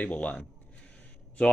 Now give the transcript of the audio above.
Line. So